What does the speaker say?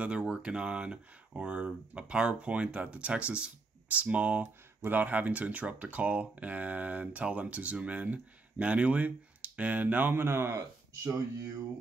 That they're working on, or a PowerPoint that the text is small without having to interrupt the call and tell them to zoom in manually. And now I'm gonna show you.